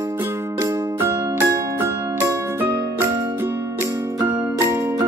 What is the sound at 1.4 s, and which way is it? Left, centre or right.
Music, right.